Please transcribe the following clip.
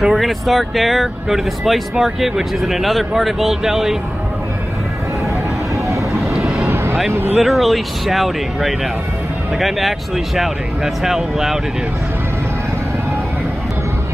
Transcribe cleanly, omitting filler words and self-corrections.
So we're gonna start there, go to the spice market, which is in another part of Old Delhi. I'm literally shouting right now. Like, I'm actually shouting. That's how loud it is.